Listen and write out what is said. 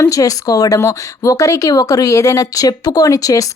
చేసుకోవడము, ఒకరికి ఒకరు ఏదైనా చెప్పుకొని.